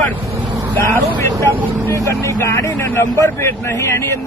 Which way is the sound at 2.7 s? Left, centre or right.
Left.